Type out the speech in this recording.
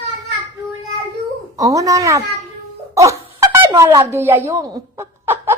อ๋อ นอนหลับ โอ้ นอนหลับอยู่อย่ายุ่ง